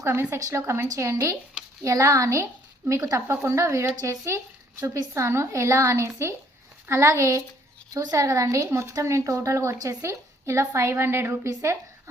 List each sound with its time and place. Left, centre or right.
0.0 s a woman's voice: right
0.3 s speech: right
0.6 s a woman's voice: right